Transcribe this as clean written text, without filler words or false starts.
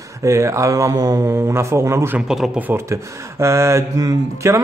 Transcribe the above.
Avevamo una luce un po' troppo forte. Chiaramente.